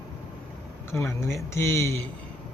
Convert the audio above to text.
ข้างหลังเนี่ยที่